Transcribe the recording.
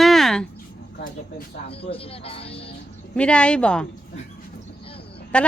ใกล้จะเป็นสามถ้วยสุดท้ายนะ ไม่ได้บ่